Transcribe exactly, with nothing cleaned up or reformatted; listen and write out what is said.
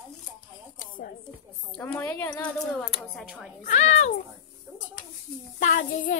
咁我一樣啦，我都會揾好晒材料先。爆咗先。